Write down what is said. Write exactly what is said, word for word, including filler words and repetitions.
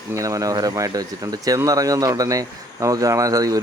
ഇങ്ങനെ മനോഹരമായിട്ട് വെച്ചിട്ടുണ്ട്. ചെന്നിറങ്ങുന്ന ഉടനെ നമുക്ക് കാണാൻ സാധിക്കും.